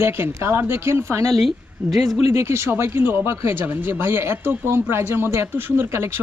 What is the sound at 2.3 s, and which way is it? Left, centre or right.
Speech, right.